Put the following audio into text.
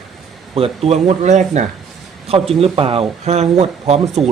เปิดตัวงวดแรกน่ะ เข้าจริงหรือเปล่า5งวดพร้อมสูตร